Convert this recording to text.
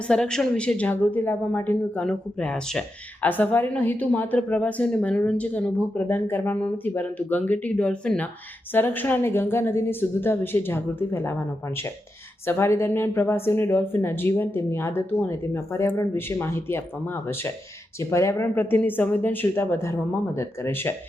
સંરક્ષણ વિશે જાગૃતિ લાવવા માટેનો એક અનોખો પ્રયાસ છે. આ સફારીનો હેતુ માત્ર પ્રવાસીઓને મનોરંજક અનુભવ પ્રદાન કરવાનો નથી, પરંતુ ગંગેટિક ડોલ્ફિનના સંરક્ષણ અને ગંગા નદીની શુદ્ધતા વિશે જાગૃતિ ફેલાવવાનો પણ છે. સફારી દરમિયાન પ્રવાસીઓને ડોલ્ફિનના જીવન, તેમની આદતો અને તેમના પર્યાવરણ વિશે માહિતી આપવામાં આવે છે, જે પર્યાવરણ પ્રત્યેની સંવેદનશીલતા વધારવામાં મદદ કરે છે.